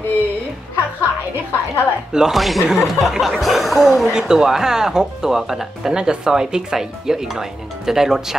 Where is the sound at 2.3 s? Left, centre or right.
Centre.